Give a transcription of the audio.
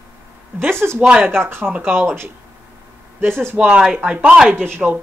This is why I got Comixology. This is why I buy digital